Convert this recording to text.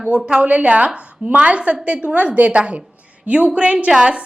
गोठावलेल्या मालसत्तेतूनच देत आहे. युक्रेनच्या.